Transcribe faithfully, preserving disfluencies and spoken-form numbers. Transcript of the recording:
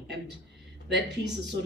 And that piece is sort